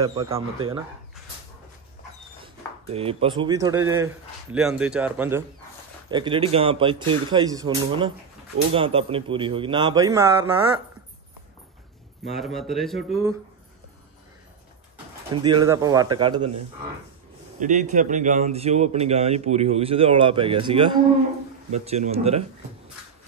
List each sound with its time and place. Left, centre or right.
0.0 s speech: centre
2.4 s speech: centre
12.3 s speech: centre
15.4 s speech: centre
17.6 s speech: right